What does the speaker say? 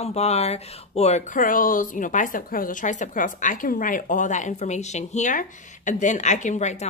Bar or curls, you know, bicep curls or tricep curls. I can write all that information here, and then I can write down